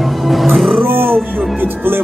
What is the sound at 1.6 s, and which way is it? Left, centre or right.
Speech, right.